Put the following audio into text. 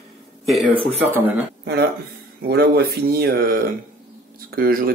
Et faut le faire quand même. Hein. Voilà, voilà où a fini ce que j'aurais